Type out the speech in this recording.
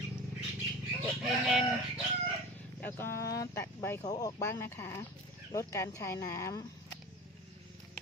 กดให้แน่น แล้วก็ตัดใบเขาออกบ้างนะคะ ลดการคายน้ำ